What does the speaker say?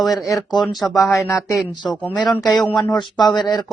Aircon sa bahay natin. So kung meron kayong 1 horsepower aircon